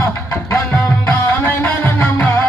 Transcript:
நன்னம் தானே நன்னம்.